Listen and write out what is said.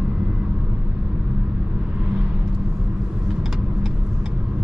(no speech)